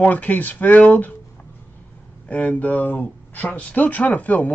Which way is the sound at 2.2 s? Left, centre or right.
Left.